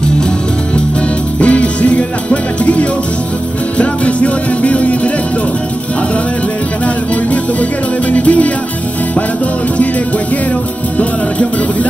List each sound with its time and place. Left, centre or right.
1.4 s music: left
8.1 s music: left